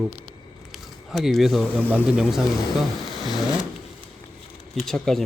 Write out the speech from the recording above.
하기 위해서 만든 영상이니까 그냥 2차까지.